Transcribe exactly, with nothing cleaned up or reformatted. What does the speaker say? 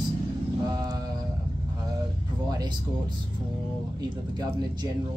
Uh, uh, provide escorts for either the Governor General.